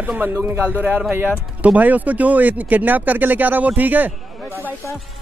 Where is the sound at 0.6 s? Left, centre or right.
Right.